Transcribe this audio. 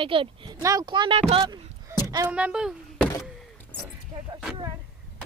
Okay, good. Now climb back up. And remember, Can't touch the red.